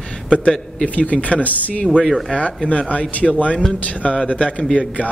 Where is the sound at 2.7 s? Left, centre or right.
Left.